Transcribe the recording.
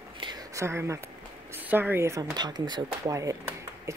Sorry if I'm talking so quiet. It's